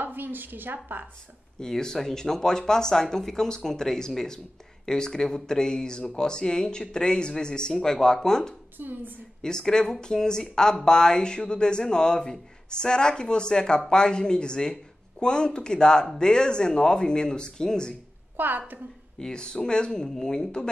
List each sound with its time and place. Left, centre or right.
0.0 s a woman's voice: right
1.6 s speech: centre
8.7 s a woman's voice: right
9.4 s speech: centre
18.3 s a sound: right
19.1 s speech: centre